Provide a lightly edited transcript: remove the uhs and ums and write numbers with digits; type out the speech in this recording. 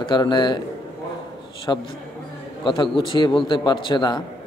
কারণে সব কথা গুছিয়ে বলতে পারছে না।